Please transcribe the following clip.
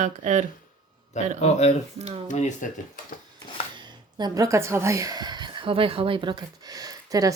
Tak, R. R, O. Tak, O, R. No. No niestety. No, brokat schowaj. Chowaj, chowaj brokat. Teraz.